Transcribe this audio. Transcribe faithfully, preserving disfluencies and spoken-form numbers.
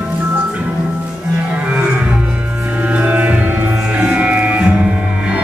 (no speech)